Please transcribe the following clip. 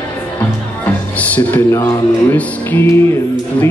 Sipping on whiskey and